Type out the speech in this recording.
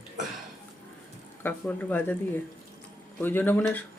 কাঁকরোল ভাজা দিয়ে, ওই জন্য মনে হয়।